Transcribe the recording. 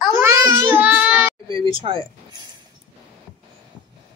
I want to try. Baby, try it.